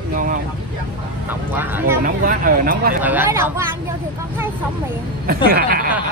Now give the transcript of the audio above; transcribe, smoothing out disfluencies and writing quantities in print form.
Ngon không? Nóng quá hả? Ồ, nóng quá, nóng quá. Mới đầu con ăn vô thì con thấy phỏng miệng.